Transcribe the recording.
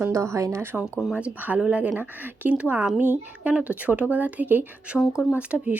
হয় না, শঙ্কর মাছ ভালো লাগে না। কিন্তু আমি জানো তো ছোটোবেলা থেকেই শঙ্কর মাছটা ভীষণ।